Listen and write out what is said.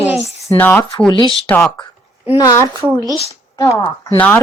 Nor foolish talk. Nor foolish talk. Nor.